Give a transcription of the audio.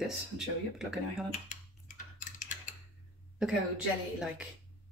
This and show you, but look anyway, hold on. Look how jelly-like.